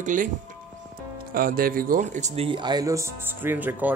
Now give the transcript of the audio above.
Quickly, there we go. It's the Ailus screen recorder.